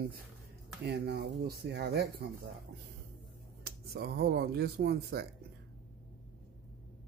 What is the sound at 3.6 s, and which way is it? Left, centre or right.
Speech, right.